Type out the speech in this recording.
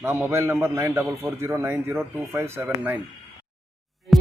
నా mobile number 9440902579.